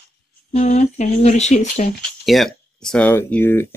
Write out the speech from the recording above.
Oh, okay. We've got a shoot still. Yep. So you.